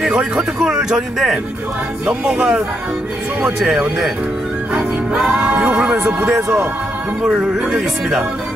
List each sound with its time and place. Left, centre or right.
0.0 s speech: centre
5.2 s speech: right
7.4 s speech: centre
7.7 s speech: centre